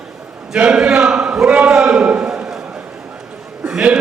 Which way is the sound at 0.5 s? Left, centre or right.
Centre.